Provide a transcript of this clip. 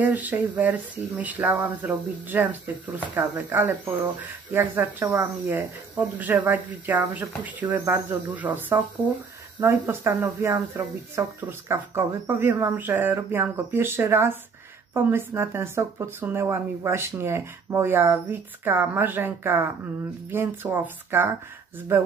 Pierwszej wersji myślałam zrobić dżem z tych truskawek, ale jak zaczęłam je podgrzewać, widziałam, że puściły bardzo dużo soku. No i postanowiłam zrobić sok truskawkowy. Powiem Wam, że robiłam go pierwszy raz. Pomysł na ten sok podsunęła mi właśnie moja widzka Marzenka Więcławska z